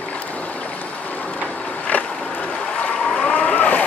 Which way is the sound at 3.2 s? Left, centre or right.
Left.